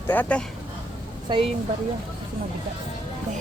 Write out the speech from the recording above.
Ate, sa'yo yung barya. Kasi mabigat.